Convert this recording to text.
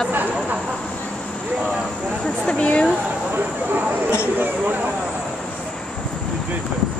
That's the view.